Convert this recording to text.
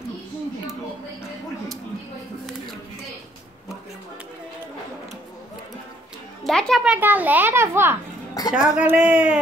Dá tchau pra galera, vó. Tchau, galera.